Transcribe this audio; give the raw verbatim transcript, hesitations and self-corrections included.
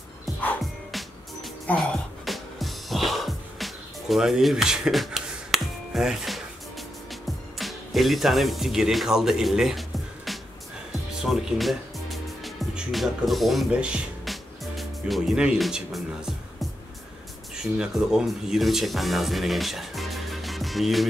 Oh. Oh. Kolay değilmiş. Evet. elli tane bitti. Geriye kaldı elli. Bir sonrakinde üçüncü dakikada on beş. Yo, yine mi yirmi çekmem lazım? üçüncü dakikada on, yirmi çekmem lazım yine gençler. yirmi.